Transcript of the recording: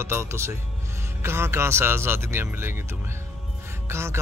बताओ तो सही, कहाँ कहाँ से आज़ादियाँ मिलेंगी तुम्हें, कहाँ कहाँ।